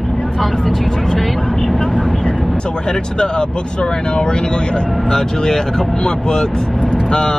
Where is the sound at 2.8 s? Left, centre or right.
Centre.